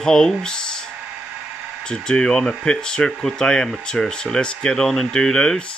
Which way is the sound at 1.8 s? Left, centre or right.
Centre.